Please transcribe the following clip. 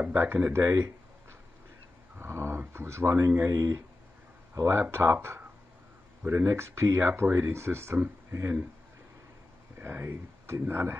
Back in the day, was running a laptop with an XP operating system, and I did not.